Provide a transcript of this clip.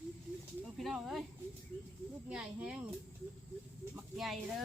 เบิ่งพี่น้องเอ้ย ลูกใหญ่แฮงนี่ มักใหญ่เล